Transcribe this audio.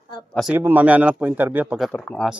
Ah, sige po, mamaya na lang po interview pagkaturok ng aso.